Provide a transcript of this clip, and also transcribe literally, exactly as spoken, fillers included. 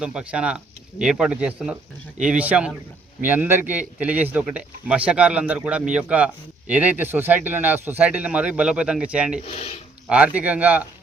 పక్షాన ఏర్పాటు చేస్తున్నారు. ఈ విషయం మీ అందరికీ తెలియజేసేది ఒకటే, మత్స్యకారులందరూ కూడా మీ యొక్క ఏదైతే సొసైటీలో ఆ సొసైటీని మరీ బలోపేతంగా చేయండి. ఆర్థికంగా.